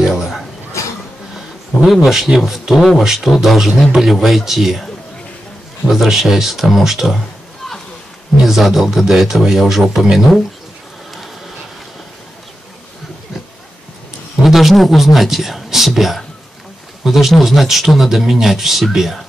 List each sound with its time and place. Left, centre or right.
0.0 s a sound: centre
0.8 s a sound: left
2.0 s a man's voice: centre
5.9 s a man's voice: centre
8.5 s a man's voice: centre
14.4 s a man's voice: centre